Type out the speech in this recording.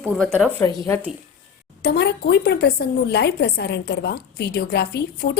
પૂર્વ તરફ રહી હતી. તમારા કોઈ પણ પ્રસંગનું લાઈવ પ્રસારણ કરવા, વિડીયોગ્રાફી, ફોટો.